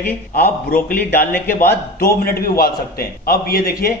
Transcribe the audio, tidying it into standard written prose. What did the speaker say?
आप ब्रोकली डालने के बाद 2 मिनट भी उबाल सकते हैं। अब ये देखिए।